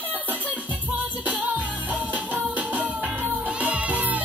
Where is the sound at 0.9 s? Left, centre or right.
Right.